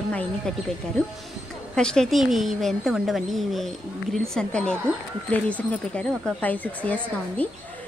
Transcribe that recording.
అవన్నీ కట్టి పెట్టారు. ఫస్ట్ అయితే ఇవి ఎంత ఉండవండి, ఇవి గ్రిల్స్ అంతా లేదు, ఇప్పుడే రీసెంట్గా పెట్టారు. ఒక 5-6 ఇయర్స్గా ఉంది.